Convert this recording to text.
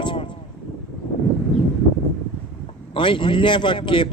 I never give